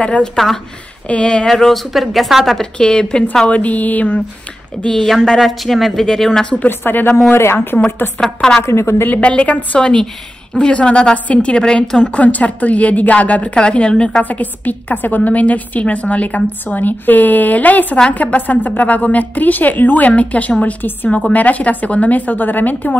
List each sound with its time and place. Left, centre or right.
0.4 s speech: centre
1.0 s a woman's voice: left
1.5 s speech: centre
2.6 s speech: centre
3.4 s a woman's voice: left
4.8 s speech: centre
5.4 s speech: centre
6.7 s speech: left
7.7 s speech: centre
8.6 s a woman's voice: left
9.0 s a woman's voice: left
9.8 s a woman's voice: centre
12.2 s a woman's voice: left
14.2 s a woman's voice: left